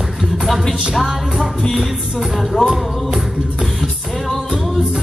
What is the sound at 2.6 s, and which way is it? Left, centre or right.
Music, centre.